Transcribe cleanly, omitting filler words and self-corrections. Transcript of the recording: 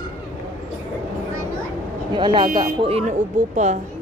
Yung alaga ko, inuubo pa.